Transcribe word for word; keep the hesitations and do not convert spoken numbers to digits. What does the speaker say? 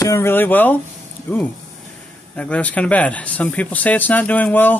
Doing really well. Ooh, that glare's kind of bad. Some people say it's not doing well.